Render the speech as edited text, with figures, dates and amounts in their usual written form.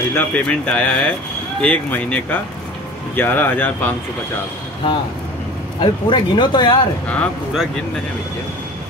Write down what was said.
पहला पेमेंट आया है एक महीने का 11,550। हाँ, अभी पूरा गिनो तो यार। हाँ, पूरा गिन रहे हैं भैया।